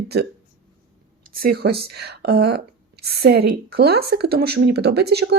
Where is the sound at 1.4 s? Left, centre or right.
Right.